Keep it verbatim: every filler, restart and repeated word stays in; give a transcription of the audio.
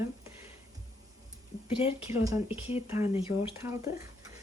Birer kilodan iki tane yoğurt aldık.